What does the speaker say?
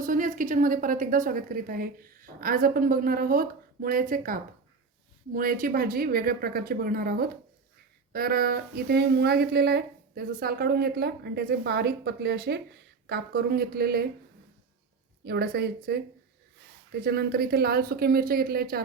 सोनियाज किचनमध्ये परत एकदा स्वागत करीत आहे. आज आपण बघणार आहोत मुळ्याचे काप, मुळ्याची भाजी वेगळ्या प्रकारची बघणार आहोत. तर इथे मुळा घेतलेला आहे, त्याचं साल काढून घेतला आणि त्याचे बारीक पतले असे काप करून घेतलेले एवढ्या साईजचे. त्याच्यानंतर इथे लाल सुके मिरच्या घेतले. चार.